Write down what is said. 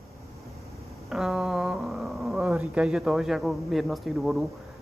Říkají, že jako jedno z těch důvodů,